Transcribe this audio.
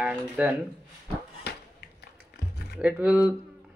And then it will